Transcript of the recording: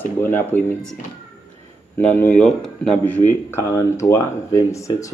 Bon apremidi. Nan New York, n ap jwe 43 27.